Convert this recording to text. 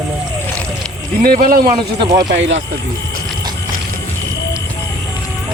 দিনের বেলাও মানুষ যেতে ভয় পায় এই রাস্তা দিয়ে।